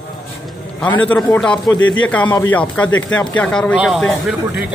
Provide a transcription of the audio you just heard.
हमने तो रिपोर्ट आपको दे दी है, काम अभी आपका, देखते हैं आप क्या कार्रवाई करते हैं। बिल्कुल ठीक।